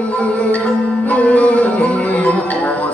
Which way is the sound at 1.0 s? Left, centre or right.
Left.